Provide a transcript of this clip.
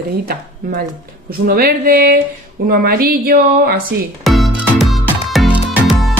Andreita, mal. Pues uno verde, uno amarillo, así.